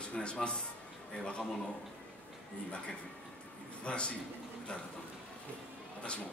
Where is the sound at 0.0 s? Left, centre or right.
Left.